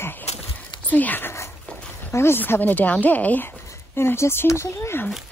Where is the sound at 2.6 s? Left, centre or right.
Left.